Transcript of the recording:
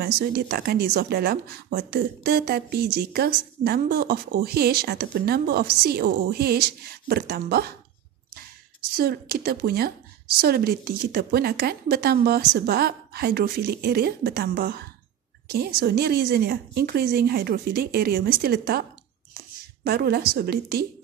Maksud dia tak akan dissolve dalam water. Tetapi jika number of OH ataupun number of COOH bertambah, so kita punya solubility kita pun akan bertambah sebab hydrophilic area bertambah. Okay, so ni reason ya. Increasing hydrophilic area mesti letak, barulah solubility.